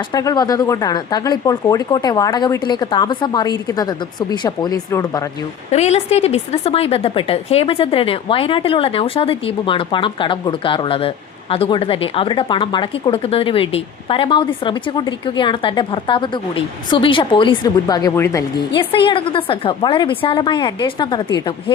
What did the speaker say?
നഷ്ടങ്ങൾ വന്നതുകൊണ്ടാണ് തങ്ങളിപ്പോൾ കോഴിക്കോട്ടെ വാടക വീട്ടിലേക്ക് താമസം മാറിയിരിക്കുന്നതെന്നും സുബീഷ പോലീസിനോട് പറഞ്ഞു. റിയൽ എസ്റ്റേറ്റ് ബിസിനസ്സുമായി ബന്ധപ്പെട്ട് ഹേമചന്ദ്രന് വയനാട്ടിലുള്ള നൌഷാദ് ടീമുമാണ് പണം കടം കൊടുക്കാറുള്ളത്. അതുകൊണ്ട് തന്നെ അവരുടെ പണം മടക്കി കൊടുക്കുന്നതിന് വേണ്ടി പരമാവധി ശ്രമിച്ചുകൊണ്ടിരിക്കുകയാണ് തന്റെ ഭർത്താവെന്ന് കൂടി സുബീഷ പോലീസിന് മുൻപാകെ മൊഴി നൽകി. SI അടങ്ങുന്ന സംഘം വളരെ വിശാലമായ അന്വേഷണം നടത്തിയിട്ടും.